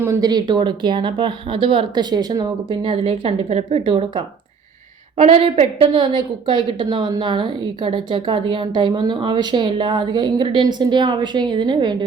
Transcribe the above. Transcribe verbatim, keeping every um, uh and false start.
മുന്തിരി ഇട്ട് കൊടുക്കുകയാണ്. അപ്പോൾ അത് വറുത്ത ശേഷം നമുക്ക് പിന്നെ അതിലേക്ക് അണ്ടിപ്പരിപ്പ് ഇട്ട് കൊടുക്കാം. വളരെ പെട്ടെന്ന് തന്നെ കുക്കായി കിട്ടുന്ന ഒന്നാണ് ഈ കടച്ചക്ക. അധികം ടൈമൊന്നും ആവശ്യമില്ല, അധികം ഇൻഗ്രീഡിയൻസിന്റെ ആവശ്യം ഇതിന് വേണ്ടി.